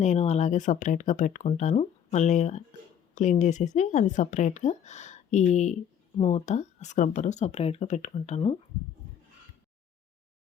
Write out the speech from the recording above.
నేను అలాగే సపరేట్గా పెట్టుకుంటాను. మళ్ళీ క్లీన్ చేసేసి అది సపరేట్గా, ఈ మూత స్క్రబ్బరు సపరేట్గా పెట్టుకుంటాను.